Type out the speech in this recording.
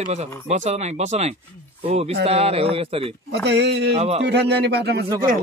बस बस नै, बस नै। हो, बिस्तारै हो, यसरी। म त यही प्युठान जाने बाटोमा छु।